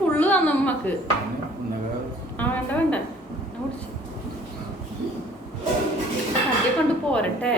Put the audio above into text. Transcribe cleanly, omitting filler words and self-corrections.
Full തന്നു നമ്മക്ക്. ആ വേണ്ട വേണ്ട, ഞാൻ കുടിച്ചു. സദ്യ കൊണ്ട് പോരട്ടെ.